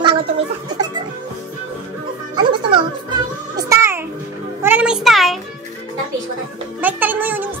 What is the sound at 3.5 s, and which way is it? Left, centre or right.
Music, centre.